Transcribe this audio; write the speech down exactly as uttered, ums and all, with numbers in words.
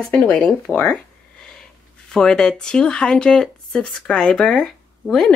Been waiting for, for the two hundred subscriber winner.